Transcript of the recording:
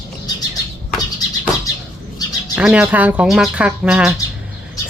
เอาแนวทางของมักคักนะคะ